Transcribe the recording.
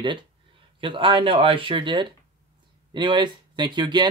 Because I know I sure did. Anyways, thank you again.